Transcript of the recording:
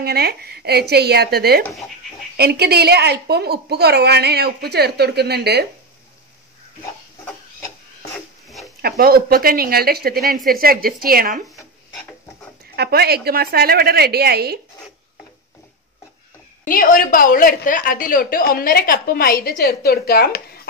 അങ്ങനെ ചെയ്യാത്തത്. എനിക്കിതിൽ അല്പം ഉപ്പ് കുറവാണ്, ഞാൻ ഉപ്പ് ചേർത്ത് കൊടുക്കുന്നുണ്ട്. അപ്പോൾ ഉപ്പൊക്കെ നിങ്ങളുടെ ഇഷ്ടത്തിനനുസരിച്ച് അഡ്ജസ്റ്റ് ചെയ്യണം. അപ്പോൾ എഗ്ഗ് മസാല ഇവിടെ റെഡിയായി. ഇനി ഒരു ബൗൾ എടുത്ത് അതിലോട്ട് 1.5 കപ്പ് മൈദ ചേർത്ത് കൊടുക്കാം.